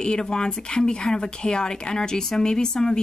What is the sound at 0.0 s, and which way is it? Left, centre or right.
Speech, centre.